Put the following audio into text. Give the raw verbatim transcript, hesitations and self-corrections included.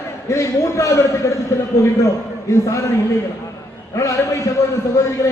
இதை மூன்றாவது இடத்துக்கு எடுத்துச் செல்ல போகின்றோம். இது சாதனை இல்லைங்களா? அதனால அருமை சகோதர சகோதரிகளே.